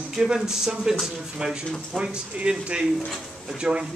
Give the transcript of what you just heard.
Given some bits of information, points E and D are joined.